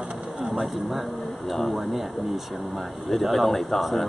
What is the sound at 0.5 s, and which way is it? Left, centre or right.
Speech, centre.